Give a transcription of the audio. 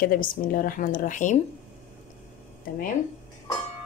كده. بسم الله الرحمن الرحيم. تمام.